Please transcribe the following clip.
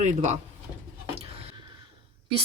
2.